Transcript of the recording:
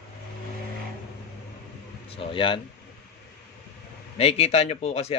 So, yan. Makikita nyo po kasi.